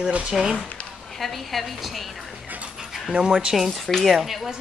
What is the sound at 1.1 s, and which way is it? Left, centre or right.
A woman's voice, centre.